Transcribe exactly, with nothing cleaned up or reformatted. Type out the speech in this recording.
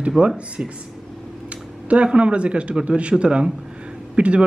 To power six. তো এখন আমরা যে কাজটা করতে পারি, সুতরাং P to the.